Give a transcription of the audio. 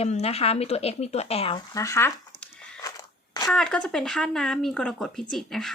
M นะคะ มีตัว X มีตัว L นะคะ ธาตุก็จะเป็นธาตุน้ำมีกรกฎพิจิกนะคะ